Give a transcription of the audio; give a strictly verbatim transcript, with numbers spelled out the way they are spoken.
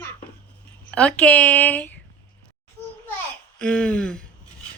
Okay. ம்.